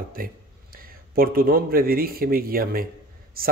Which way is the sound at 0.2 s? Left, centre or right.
Right.